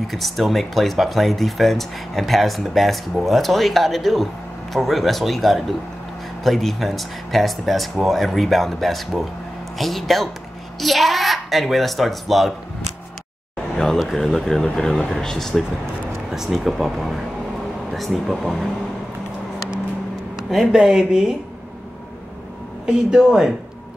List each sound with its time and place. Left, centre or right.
0.1 s speech: centre
13.9 s speech: centre
16.3 s speech: centre
20.4 s speech: centre
20.7 s speech: centre
22.8 s speech: centre